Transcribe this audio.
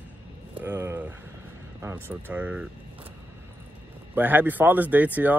I'm so tired. But happy Father's Day to y'all.